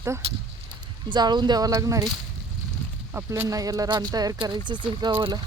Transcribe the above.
तर जाळून द्यावं लागणार आहे आपल्याला. याला रान तयार करायचंच आहे गव्हाला.